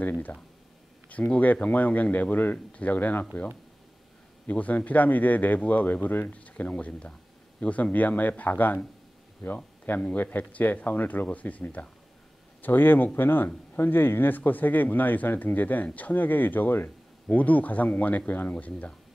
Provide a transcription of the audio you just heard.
들입니다. 중국의 병마용갱 내부를 제작을 해놨고요. 이곳은 피라미드의 내부와 외부를 제작해 놓은 것입니다. 이곳은 미얀마의 바간이고요. 대한민국의 백제 사원을 둘러볼 수 있습니다. 저희의 목표는 현재 유네스코 세계문화유산에 등재된 1000여 개의 유적을 모두 가상공간에 구현하는 것입니다.